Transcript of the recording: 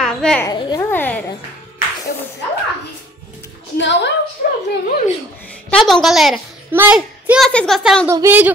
Ah, velho, galera. Eu vou pra lá. Não é um problema meu. Tá bom, galera. Mas se vocês gostaram do vídeo,